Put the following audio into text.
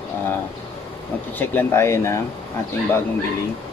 Mag-check lang tayo ng ating bagong biling.